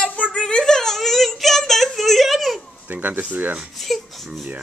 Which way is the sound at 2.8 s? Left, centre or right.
Right.